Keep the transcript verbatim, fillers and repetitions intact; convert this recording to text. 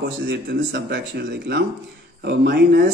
Opposite எடுத்து வந்து subtraction எழுதிக்கலாம். அப்போ மைனஸ்.